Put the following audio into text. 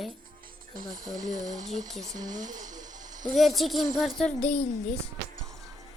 Bak ölüyor, ölecek kesin bu. Bu gerçek imparator değildir.